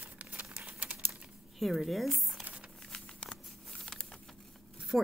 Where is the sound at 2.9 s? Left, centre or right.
Centre.